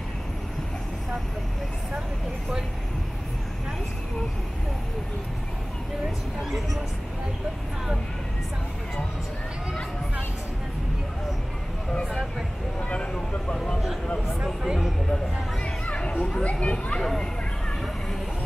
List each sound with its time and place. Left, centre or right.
12.1 s speech: centre
12.9 s speech: centre
14.4 s speech: centre
15.6 s children playing: left
16.4 s speech: left
17.0 s speech: centre